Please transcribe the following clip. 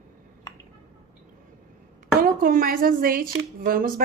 Colocou mais azeite, vamos